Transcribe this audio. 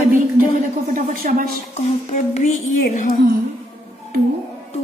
B, देखो देखो फटाफट, शाबाश। कहाँ पे बी? ये रहा। 2।